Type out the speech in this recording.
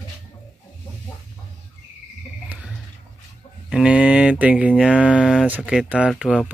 Ini tingginya sekitar 20